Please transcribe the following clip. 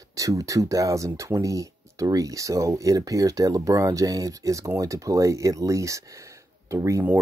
to 2023. So it appears that LeBron James is going to play at least 3 more